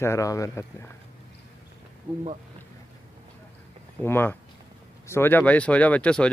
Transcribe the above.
सहरा में रहते हैं। उमा। उमा, सो जा भाई, सो जा बच्चे, सो जा।